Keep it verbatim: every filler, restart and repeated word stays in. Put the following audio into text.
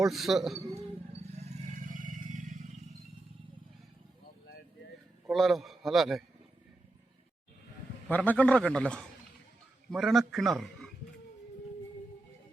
False കൊള്ളാലോ, അല്ല അല്ലേ? മരണക്കിണറൊക്കെ ഉണ്ടല്ലോ, മരണക്കിണർ.